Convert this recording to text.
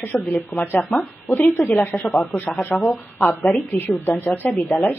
শাসক দিলীপ কুমার চাকমা, অতিরিক্ত জেলা শাসক অর্ঘ্য সাহা সহ আবগারি, কৃষি, উদ্যান চর্চা, বিদ্যালয়।